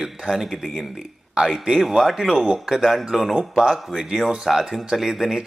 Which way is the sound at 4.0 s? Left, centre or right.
Centre.